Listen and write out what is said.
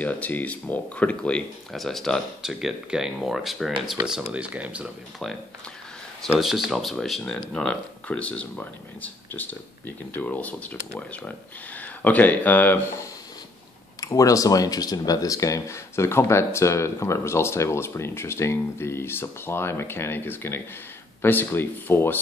CRTs more critically as I start to gain more experience with some of these games that I've been playing. So it's just an observation there, not a criticism by any means. You can do it all sorts of different ways, right? Okay, what else am I interested in about this game? So the combat results table is pretty interesting. The supply mechanic is going to basically force